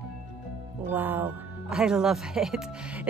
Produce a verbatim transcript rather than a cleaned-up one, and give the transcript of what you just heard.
Wow, I love it.